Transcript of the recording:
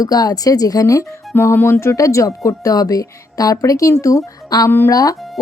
আছে যেখানে মহামন্ত্রটা জপ করতে হবে। তারপরে কিন্তু আমরা।